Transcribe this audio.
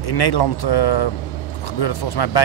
In Nederland gebeurt het volgens mij bijna.